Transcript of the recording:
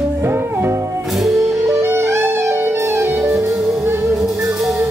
(no speech)